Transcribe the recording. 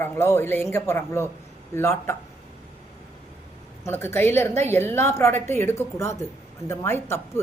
போகிறாங்களோ இல்லை எங்கே போகிறாங்களோ, லாட்டா உனக்கு கையில் இருந்தால் எல்லா ப்ராடக்ட்டும் எடுக்கக்கூடாது. அந்த மாதிரி தப்பு.